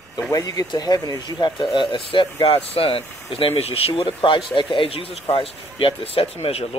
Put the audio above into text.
The way you get to heaven is you have to accept God's Son. His name is Yeshua the Christ, aka Jesus Christ. You have to accept him as your Lord.